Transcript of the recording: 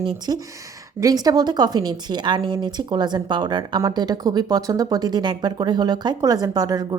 নিচ্ছি। ড্রিঙ্কসটা বলতে কফি নিচ্ছি, আর নিয়ে নিচ্ছি কোলাজেন পাউডার। আমার তো এটা খুবই পছন্দ, প্রতিদিন একবার করে হলেও খাই। Collagen powder.